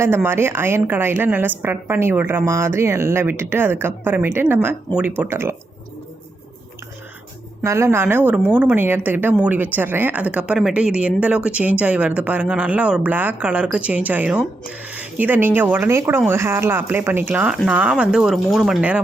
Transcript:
இந்த மாதிரி அயன் கடாயில் நல்லா ஸ்ப்ரெட் பண்ணி விடுற மாதிரி நல்லா விட்டுட்டு அதுக்கப்புறமேட்டு நம்ம மூடி போட்டுடலாம். நல்லா நான் ஒரு 3 மணி நேரத்துக்கிட்ட மூடி வச்சிட்றேன். அதுக்கப்புறமேட்டு இது எந்த அளவுக்கு சேஞ்ச் ஆகி வருது பாருங்கள். நல்லா ஒரு பிளாக் கலருக்கு சேஞ்ச் ஆயிரும். இதை நீங்கள் உடனே கூட உங்கள் ஹேரில் அப்ளை பண்ணிக்கலாம். நான் வந்து ஒரு 3 மணி நேரம்.